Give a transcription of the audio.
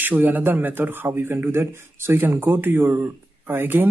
Show you another method how you can do that. So you can go to your again.